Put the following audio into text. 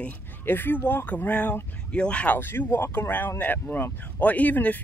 If you walk around your house, you walk around that room, or even if